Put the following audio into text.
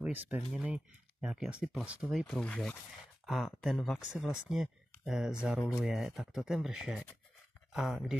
Zpevněný nějaký asi plastový proužek a ten vak se vlastně zaroluje takto ten vršek a když